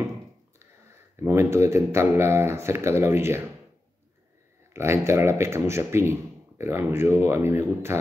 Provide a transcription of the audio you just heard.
Es momento de tentarla cerca de la orilla. La gente ahora la pesca mucho a spinning, pero vamos, a mí me gusta.